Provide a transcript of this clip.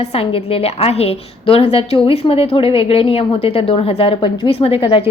सांगितलेले आहे. 2024मध्ये थोडे वेगळे नियम होते, तर 2025मध्ये कदाचित.